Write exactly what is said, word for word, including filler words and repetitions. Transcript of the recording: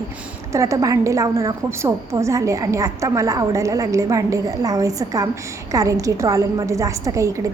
तर आता भांडे लावणं ना खूप सोपं झाले आणि आत्ता मला आवडायला लागले भांडे लावायचं काम, कारण की ट्रॉलरमध्ये जास्त काही इकडे.